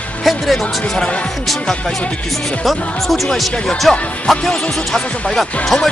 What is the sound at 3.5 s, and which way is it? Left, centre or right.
Speech, left.